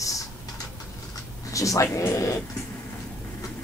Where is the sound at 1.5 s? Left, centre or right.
Left.